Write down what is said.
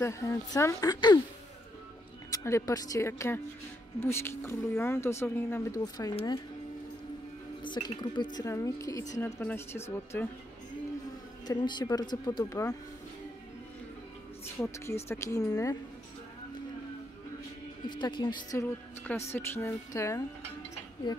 Zachęcam. Ale patrzcie, jakie buźki królują. Dozownik na mydło fajny. Z takiej grubej ceramiki i cena 12 zł. Ten mi się bardzo podoba. Słodki jest taki inny. I w takim stylu klasycznym ten. Jak